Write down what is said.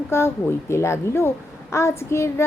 হইতে লাগিল, আজকের।